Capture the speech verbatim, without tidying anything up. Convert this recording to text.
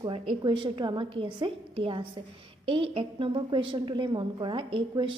এই কুৱেশ্যনটো আমাক কি আছে দিয়া আছে। এই এক নম্বৰ কুৱেশ্যনটোলৈ মন কৰা। এই কুৱেশ্যন।